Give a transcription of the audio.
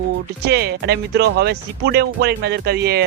છે. અને મિત્રો, હવે સીપુ ડેમ ઉપર એક નજર કરીએ.